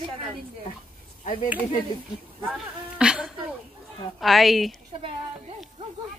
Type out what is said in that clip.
Ay, baby. Ay.